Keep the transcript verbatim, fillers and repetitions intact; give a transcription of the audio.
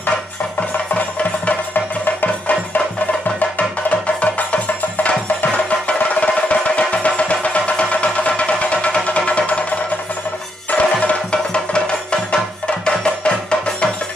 (no speech)